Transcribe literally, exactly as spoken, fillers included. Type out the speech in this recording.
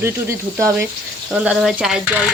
টুড়ি ধুতে হবে। তখন দাদাভাই চায়ের জল।